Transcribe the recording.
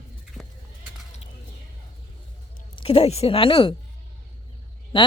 কিতা হইছে নানু?